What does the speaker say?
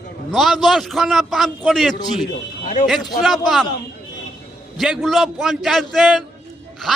9-10খানা pump করিয়েছি, extra pump, যেগুলো পঞ্চায়েতের।